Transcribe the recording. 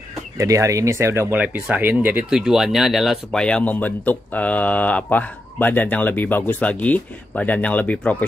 Jadi hari ini saya udah mulai pisahin. Jadi tujuannya adalah supaya membentuk badan yang lebih bagus lagi, badan yang lebih profesional.